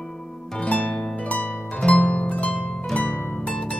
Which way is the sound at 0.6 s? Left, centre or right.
Left.